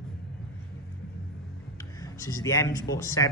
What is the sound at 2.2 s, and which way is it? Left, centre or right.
A man's voice, centre.